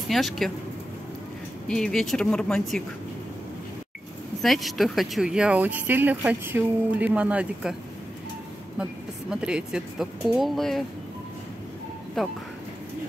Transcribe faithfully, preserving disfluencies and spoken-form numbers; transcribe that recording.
Вкусняшки. И вечером романтик. Знаете, что я хочу? Я очень сильно хочу лимонадика. Надо посмотреть. Это колы. Так.